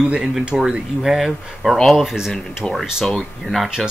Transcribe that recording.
The inventory that you have or all of his inventory, so you're not just